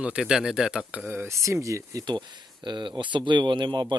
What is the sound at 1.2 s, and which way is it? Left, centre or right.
Speech, right.